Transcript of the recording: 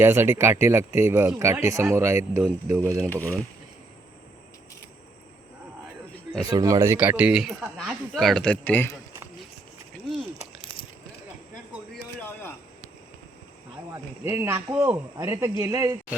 यासाठी काठी लागते बघ, काठी समोर आहेत दोघं जण पकडून. या सोडमाडाची काठी काढतात ते. अरे नाको, अरे तर गेलंय.